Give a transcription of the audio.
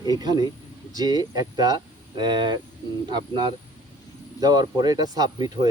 এখানে যে একটা আপনার দেওয়ার পরে এটা সাবমিট হয়ে।